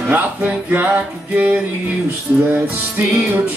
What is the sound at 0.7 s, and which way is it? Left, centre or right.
Music, right.